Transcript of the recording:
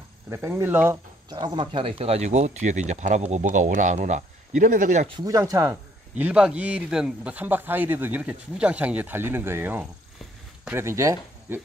그래 백밀러 조그맣게 하나 있어가지고 뒤에서 이제 바라보고 뭐가 오나 안 오나 이러면서 그냥 주구장창 1박 2일이든 뭐 3박 4일이든 이렇게 주구장창 이제 달리는 거예요. 그래서 이제